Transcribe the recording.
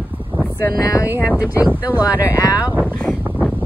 So now we have to drink the water out.